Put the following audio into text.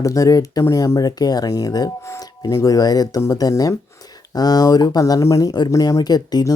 അവിടുന്ന് ഒരു 8 മണിയാകുമ്പോഴൊക്കെ ഇറങ്ങിയത്. പിന്നെ ഗുരുവായൂർ എത്തുമ്പോൾ തന്നെ ഒരു 12 മണി 1 മണിയാകുമ്പോഴേക്കും എത്തിയെന്ന്.